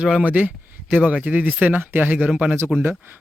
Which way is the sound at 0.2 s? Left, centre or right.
Right.